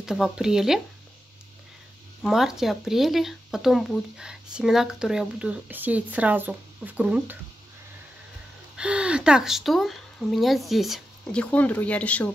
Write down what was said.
Это в апреле, в марте, апреле. Потом будут семена, которые я буду сеять сразу в грунт. Так, что у меня здесь? Дихондру я решила